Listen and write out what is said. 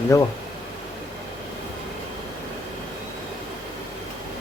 જુઓ.